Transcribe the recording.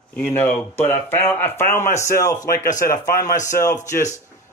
You know, but I found myself, like I said, I find myself just